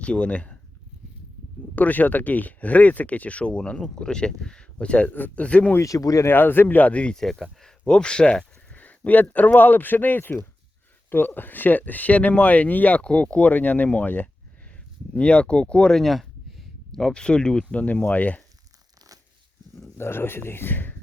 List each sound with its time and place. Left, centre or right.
0.0 s speech: centre
1.7 s speech: left
5.8 s speech: left
6.2 s speech: left
7.2 s speech: centre
8.7 s a sound: left
9.3 s speech: left
16.0 s a sound: centre
17.0 s speech: centre
20.0 s speech: left